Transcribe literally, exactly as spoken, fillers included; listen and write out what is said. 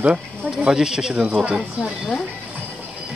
Ile? dwadzieścia siedem złotych.